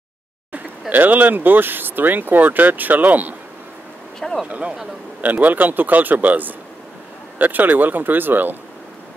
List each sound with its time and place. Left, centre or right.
0.5 s speech: right
4.5 s speech: right